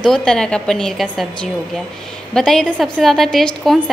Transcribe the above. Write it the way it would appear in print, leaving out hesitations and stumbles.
दो तरह का पनीर का सब्जी हो गया। बताइए तो सबसे ज़्यादा टेस्ट कौन सा?